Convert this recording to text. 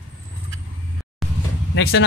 Next na.